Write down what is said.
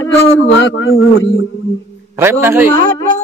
Domba kuring. Rap nah. Domba.